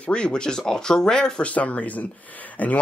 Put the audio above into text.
3, which is ultra rare for some reason. And you